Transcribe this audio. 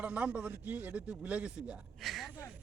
নামটা জানি কি, এটা তুই ভুলে গেছি গা।